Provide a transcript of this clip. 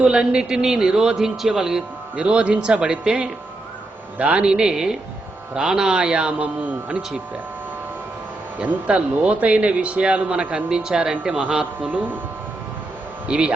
వృత్తులన్నిటినీ నిరోధించబడితే దానినే ప్రాణాయామము అని చెప్పారు. ఎంత లోతైన విషయాలు మనకు అందించారంటే మహాత్ములు. ఇవి.